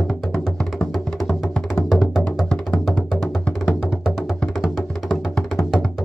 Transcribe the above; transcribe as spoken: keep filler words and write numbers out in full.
(no speech)